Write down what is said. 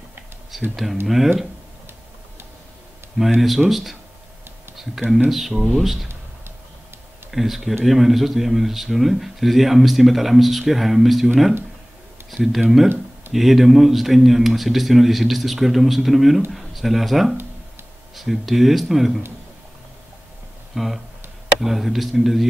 ሲደመር minus 3 ሲቀነስ 3 square፣ ይሄ minus 3፣ ይሄ minus 3 ስለሆነ ስለዚህ ይሄ 5 ይመጣል። 5 square 25 ይሆናል። ሲደመር ይሄ ደግሞ 9 6 ይሆናል። የስድስት square ደግሞ ስንት ነው የሚሆነው? 36 ማለት ነው። 36 እንደዚህ።